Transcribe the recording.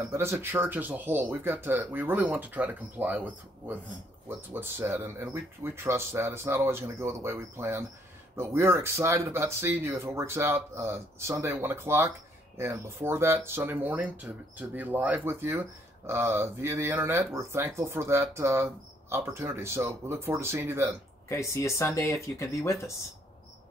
But as a church as a whole, we really want to try to comply with what's said, and we trust that. It's not always going to go the way we plan, but we are excited about seeing you if it works out, Sunday, 1 o'clock, and before that, Sunday morning, to be live with you via the internet. We're thankful for that opportunity. So we look forward to seeing you then. Okay, see you Sunday if you can be with us.